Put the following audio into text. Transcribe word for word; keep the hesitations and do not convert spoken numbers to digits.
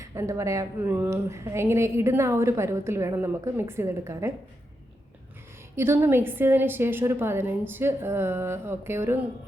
എന്താ പറയുക, ഇങ്ങനെ ഇടുന്ന ആ ഒരു പരുവത്തിൽ വേണം നമുക്ക് മിക്സ് ചെയ്തെടുക്കാൻ. ഇതൊന്ന് മിക്സ് ചെയ്തതിന് ശേഷം ഒരു പതിനഞ്ച് ഒക്കെ ഒരു.